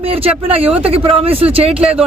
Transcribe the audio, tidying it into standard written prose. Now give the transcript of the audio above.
మీరు చెప్పిన యువతకి ప్రామిస్లు చేయట్లేదు.